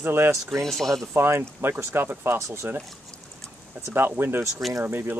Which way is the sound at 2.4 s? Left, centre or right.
Right.